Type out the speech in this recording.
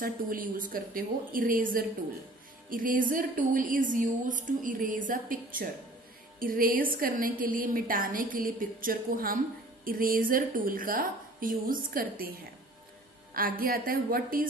सा tool use करते हो? Eraser tool. Eraser tool is use to erase a picture. Erase करने के लिए, मिटाने के लिए पिक्चर को हम इरेजर टूल का यूज करते हैं। आगे आता है what is